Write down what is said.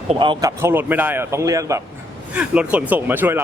ผมเอากลับเข้ารถไม่ได้อะต้องเรียกแบบ รถขนส่งมาช่วยรับ